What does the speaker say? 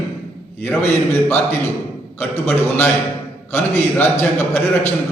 28 పార్టీలు కట్టుబడి ఉన్నాయి. కనుక ఈ రాజ్యాంగ పరిరక్షణకు.